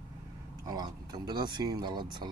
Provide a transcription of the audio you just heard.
Olha lá, tem um pedacinho ainda lá de salada.